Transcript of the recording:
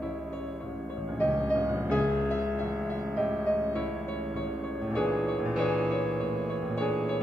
(no speech)